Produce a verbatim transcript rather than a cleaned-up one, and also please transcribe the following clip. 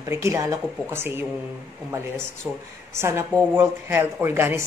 Kilala ko po kasi yung umalis. So, sana po World Health Organization.